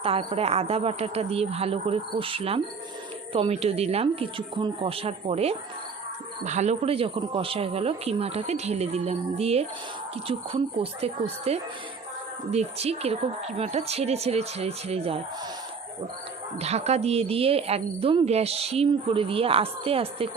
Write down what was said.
তারপরে আদা বাটাটা দিয়ে ভালো করে কষলাম, টমেটো দিলাম। কিছুক্ষণ কষার পরে ভালো করে যখন কষা হয়ে গেল, কিমাটাকে ঢেলে দিলাম। দিয়ে কিছুক্ষণ কষতে কষতে দেখছি কীরকম কিমাটা ছেড়ে ছেড়ে ছেড়ে ছেড়ে যায়। ঢাকা দিয়ে দিয়ে একদম গ্যাস সিম করে দিয়ে আস্তে আস্তে।